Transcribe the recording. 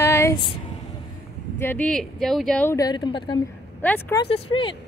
Guys, jadi jauh-jauh dari tempat kami. Let's cross the street.